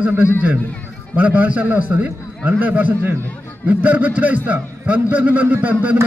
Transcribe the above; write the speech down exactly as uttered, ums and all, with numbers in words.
Concentration చేయండి. మన పాఠశాలలో వస్తుంది, హండ్రెడ్ పర్సెంట్ చేయండి. ఇద్దరికి వచ్చినా ఇస్తా. పంతొమ్మిది మంది పంతొమ్మిది.